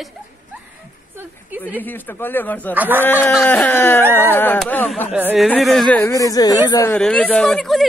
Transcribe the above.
Refuse त कसले गर्छ र? हेभी रहेछ, हेभी रहेछ, heavy driver, heavy driver. कसले?